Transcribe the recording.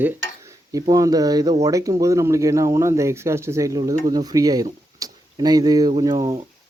இப்போ அந்த இதை உடைக்கும் போது நம்மளுக்கு என்ன ஆகும்னா, அந்த எக்ஸாஸ்ட் சைடில் உள்ளது கொஞ்சம் ஃப்ரீ ஆயிரும். ஏன்னா இது கொஞ்சம்.